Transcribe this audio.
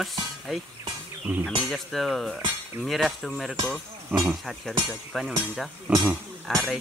है। हामी जस्तो मेरो जस्तो उमेरको साथीहरू जति पनि हुनुहुन्छ आएर।